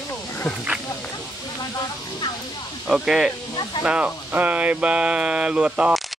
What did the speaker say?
Ok. Nào, hai, ba, lùa to.